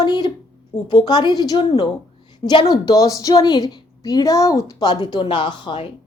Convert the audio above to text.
উপকারের জন্য যেন 10 জনের পীড়া উৎপাদিত না হয়।